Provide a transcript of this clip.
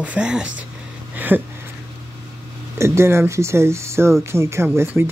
Fast. And then she says, so can you come with me?